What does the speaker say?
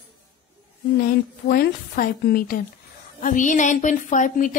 9.5 metre. अब ये 9.5 metre.